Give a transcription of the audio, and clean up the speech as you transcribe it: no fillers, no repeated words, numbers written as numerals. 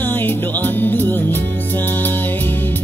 Đoạn đường dài.